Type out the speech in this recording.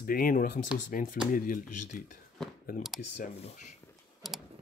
70 ولا 75% ديال الجديد، هذا ما كيستعملوش.